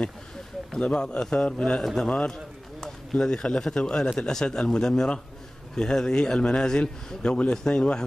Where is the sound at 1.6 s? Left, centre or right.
Centre.